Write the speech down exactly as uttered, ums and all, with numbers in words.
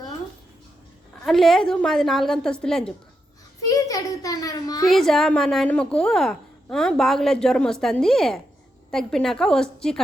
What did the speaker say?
లేదు, మాది నాలుగు అంతస్తులే అని చెప్పు. ఫీజు అడుగుతున్నారు మా. ఫీజా? మా నాయనమ్మకు బాగులేదు, జ్వరం వస్తుంది, తగ్గిపోయినాక వచ్చి.